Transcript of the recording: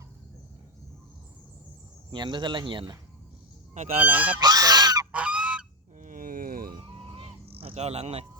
เหียนไปซะละเหียนนะ เอาเกาหลังครับเกาหลัง เออ เอาเกาหลังหน่อย